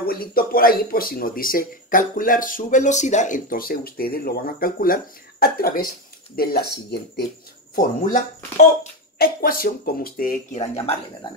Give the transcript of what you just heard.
Abuelito por ahí, pues si nos dice calcular su velocidad, entonces ustedes lo van a calcular a través de la siguiente fórmula o ecuación, como ustedes quieran llamarle, ¿verdad?